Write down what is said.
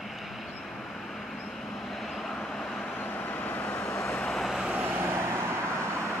(no speech)